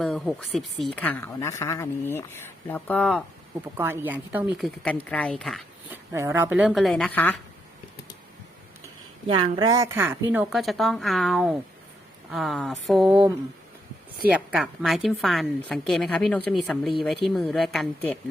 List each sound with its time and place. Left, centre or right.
0.0 s a woman's voice: centre
3.8 s a woman's voice: centre
6.1 s a woman's voice: centre
9.2 s a woman's voice: right; by 18.2 s centre